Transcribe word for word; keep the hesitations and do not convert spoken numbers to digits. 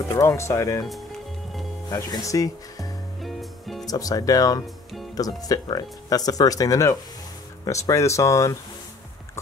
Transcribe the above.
Put the wrong side in. As you can see, it's upside down, doesn't fit right. That's the first thing to note. I'm gonna spray this on.